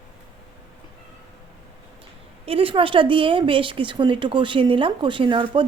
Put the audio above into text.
ইলিশ মাছটা দিয়ে বেশ কিছুক্ষণ একটু কষিয়ে নিলাম। কষিয়ে নেওয়ার পর